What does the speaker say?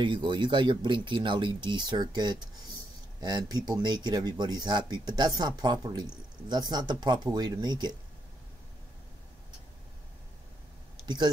There you go. You got your blinking LED circuit, and people make it, everybody's happy. But that's not the proper way to make it. Because